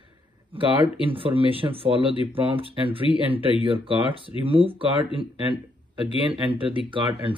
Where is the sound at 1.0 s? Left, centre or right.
Right.